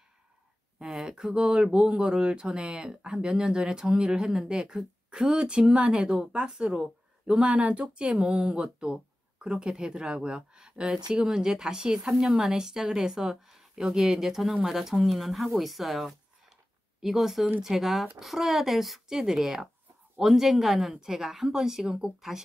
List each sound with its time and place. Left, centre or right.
0.7 s speech: centre
7.3 s speech: right; by 22.4 s centre